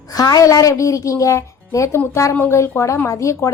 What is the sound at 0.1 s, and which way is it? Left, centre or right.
A woman's voice, left.